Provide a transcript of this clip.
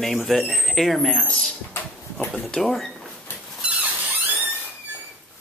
Name of it, Airmass. Open the door.